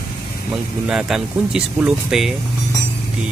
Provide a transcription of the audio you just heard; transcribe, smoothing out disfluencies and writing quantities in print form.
Menggunakan kunci 10T.